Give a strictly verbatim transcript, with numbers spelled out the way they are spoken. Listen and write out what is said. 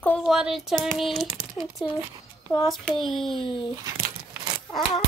Cold water turn me into Ross Piggy. Ah.